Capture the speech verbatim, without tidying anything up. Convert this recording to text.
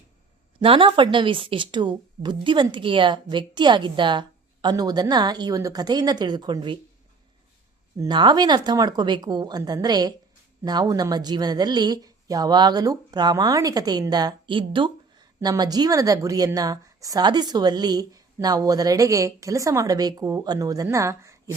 ನಾನಾ ಫಡ್ನವೀಸ್ ಎಷ್ಟು ಬುದ್ಧಿವಂತಿಕೆಯ ವ್ಯಕ್ತಿಯಾಗಿದ್ದ ಅನ್ನುವುದನ್ನು ಈ ಒಂದು ಕಥೆಯಿಂದ ತಿಳಿದುಕೊಂಡ್ವಿ. ನಾವೇನು ಅರ್ಥ ಮಾಡ್ಕೋಬೇಕು ಅಂತಂದರೆ, ನಾವು ನಮ್ಮ ಜೀವನದಲ್ಲಿ ಯಾವಾಗಲೂ ಪ್ರಾಮಾಣಿಕತೆಯಿಂದ ಇದ್ದು ನಮ್ಮ ಜೀವನದ ಗುರಿಯನ್ನು ಸಾಧಿಸುವಲ್ಲಿ ನಾವು ಅದರೆಡೆಗೆ ಕೆಲಸ ಮಾಡಬೇಕು ಅನ್ನುವುದನ್ನು.